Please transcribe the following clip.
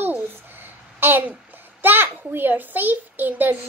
And that we are safe in the